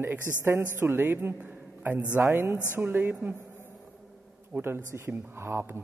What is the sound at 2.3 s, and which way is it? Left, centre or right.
A woman's voice, right.